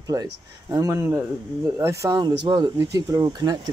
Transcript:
Place. And when I found as well that these people are all connected.